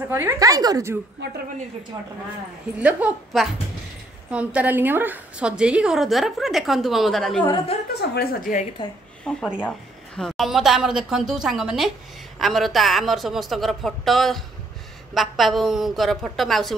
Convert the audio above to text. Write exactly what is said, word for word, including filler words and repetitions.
କାଇଁ କରୁଛୁ? ମଟର ପନିର କରୁଛି, ମଟର ପନିର। ହିଲୋ ବୋପା, ମମତା ଡାର୍ଲିଂ ଆମର ସଜେଇକି ଘର ଦ୍ୱାର ପୁରା ଦେଖନ୍ତୁ ମମତା ଡାର୍ଲିଂ। ଘର ଦ୍ୱାର ତ ସବୁବେଳେ ସଜେଇ ହେଇକି ଥାଏ, କଣ କରିବା ଆଉ। ମମତା ଆମର ଦେଖନ୍ତୁ ସାଙ୍ଗମାନେ, ଆମର ତା ଆମର ସମସ୍ତଙ୍କର ଫଟୋ, ବାପା ବୋଉଙ୍କର ଫଟୋ, ମାଉସୀ।